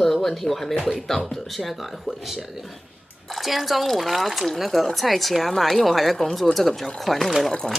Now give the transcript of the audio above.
问题我还没回到的，现在赶快回一下这样。今天中午呢要煮那个菜市仔，因为我还在工作，这个比较快，那个老公。